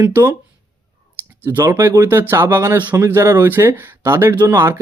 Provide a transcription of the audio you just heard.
কিন্তু জলপাইগুড়িতে চা বাগানের শ্রমিক যারা রয়েছে তাদের জন্য আর।